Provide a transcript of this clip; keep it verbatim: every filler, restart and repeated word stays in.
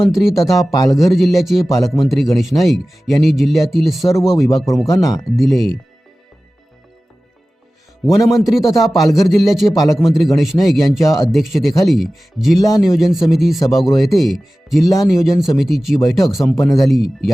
मंत्री तथा पालघर जिल्ह्याचे पालकमंत्री गणेश नाईक यांनी जिल्ह्यातील सर्व विभाग प्रमुखांना दिले. वनमंत्री तथा पालघर जिल्ह्याचे पालकमंत्री गणेश नाईक यांच्या अध्यक्षतेखाली जिल्हा नियोजन समिती सभागृह येथे जिल्हा नियोजन समितीची बैठक संपन्न झाली.